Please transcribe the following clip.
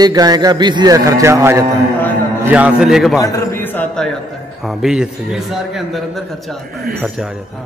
एक गाय का 20,000 खर्चा आ जाता है यहाँ से लेके वहाँ। अंडर 20 आता ही आता है। हाँ, 20 20,000 के अंदर अंदर खर्चा आता है। खर्चा आ जाता है।